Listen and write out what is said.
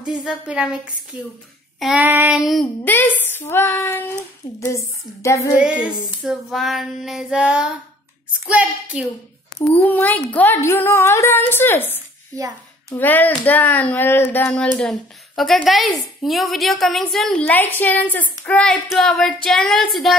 This is a Pyraminx cube. And this one, this devil cube. This one is a square cube. Oh my god, you know all the answers. Yeah. Well done, well done, well done. Okay guys, new video coming soon. Like, share and subscribe to our channel, Siddharth.